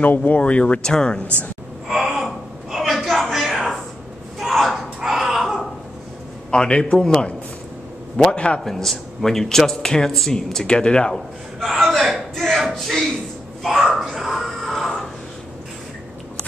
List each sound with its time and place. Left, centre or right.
0.0 s speech: left; by 1.2 s centre
1.9 s gasp: centre
3.1 s a sound: centre
4.4 s wail: centre
6.5 s speech: centre
8.6 s speech: centre
11.6 s a sound: centre
12.6 s speech: centre
14.1 s a sound: centre